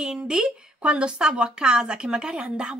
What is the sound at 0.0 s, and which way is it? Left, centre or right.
Speech, right.